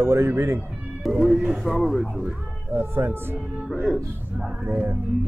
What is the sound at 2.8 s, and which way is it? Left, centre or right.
Speech, right.